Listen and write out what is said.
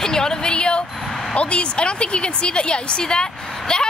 Pinata video. All these, I don't think you can see that. Yeah, you see that? That